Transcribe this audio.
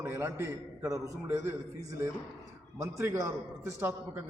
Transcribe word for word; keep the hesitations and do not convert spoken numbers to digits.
ఎలాంటి ఇక్కడ రుసుము లేదు, ఫీజు లేదు. మంత్రి గారు ప్రతిష్టాత్మకంగా.